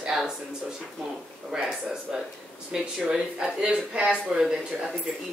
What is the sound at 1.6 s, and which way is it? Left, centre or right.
Speech, centre.